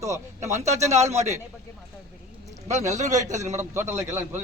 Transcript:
ನಮ್ಮ ಅಂತರ್ಜಲ ಹಾಳು ಮಾಡಿ. ಮೇಡಮ್, ಎಲ್ರಿಗೂ ಹೇಳ್ತಾ ಇದ್ದೀನಿ ಮೇಡಮ್, ಟೋಟಲ್ ಎಲ್ಲ.